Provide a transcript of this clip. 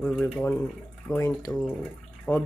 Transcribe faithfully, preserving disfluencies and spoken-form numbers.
We will go going to.